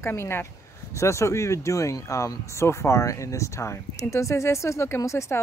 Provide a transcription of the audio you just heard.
Caminar. So that's what we've been doing so far in this time. Entonces eso es lo que hemos estado